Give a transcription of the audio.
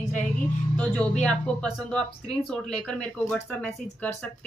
रहेगी। तो जो भी आपको पसंद हो आप स्क्रीनशॉट लेकर मेरे को व्हाट्सएप मैसेज कर सकते।